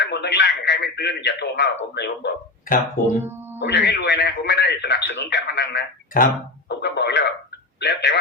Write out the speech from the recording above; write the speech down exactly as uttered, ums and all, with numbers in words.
ทั้งบนทั้งล่างใครไม่ซื้อนี่อย่าโทรมากับผมเลยผมบอก ครับผม ผมอยากให้รวยนะ ผมไม่ได้สนับสนุนการพนันนะ ครับ ผมก็บอกแล้ว แล้วแต่ว่า